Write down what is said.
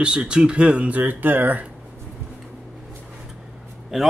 Just your two pins right there. And